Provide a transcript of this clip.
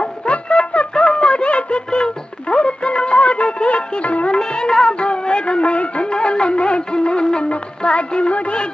धक धक मोरे जी की धड़कन मोरे जी की जाने ना बैर में झनन झनन बाजे मोरे।